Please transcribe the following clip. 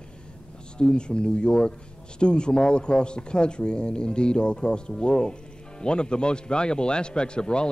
Students from New York, students from all across the country, and indeed all across the world. One of the most valuable aspects of Rollins.